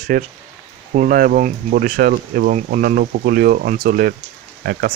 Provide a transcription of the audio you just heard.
খুলনা এবং বরিশাল এবং অন্যান্য উপকূলীয় অঞ্চলের কাছে।